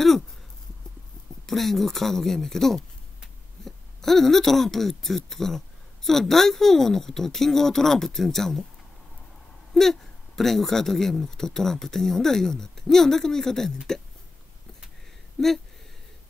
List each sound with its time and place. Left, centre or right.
1.4 s speech: centre
9.8 s speech: centre
15.4 s speech: centre